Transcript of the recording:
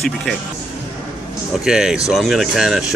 CPK. Okay, so I'm going to kind of show.